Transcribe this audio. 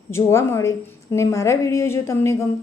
જોવા મળે. અને મારા વિડીયો જો તમને ગમતા